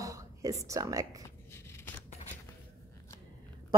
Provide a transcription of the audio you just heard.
His stomach.